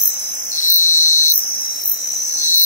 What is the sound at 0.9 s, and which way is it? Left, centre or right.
Cricket, left.